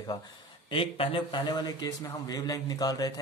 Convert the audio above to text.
देखा। एक पहले वाले केस में हम वेवलेंथ निकाल रहे थे।